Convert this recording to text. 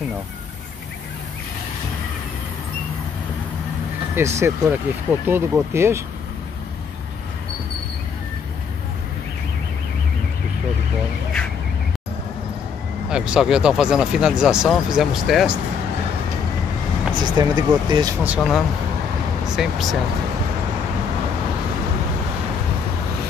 Não. Esse setor aqui ficou todo gotejo. Que show de bola. Aí, pessoal, que já estão fazendo a finalização, fizemos teste. Sistema de gotejo funcionando 100%.